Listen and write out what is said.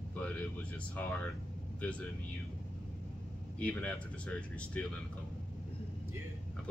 But it was just hard visiting you, even after the surgery, still in a coma. Yeah. I